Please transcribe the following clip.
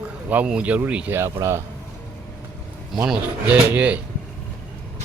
વાવવું જરૂરી છે. આપણા માણસ જે છે.